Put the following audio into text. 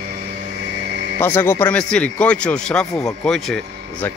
Па са го преместили. Кой че оштрафува, кой че.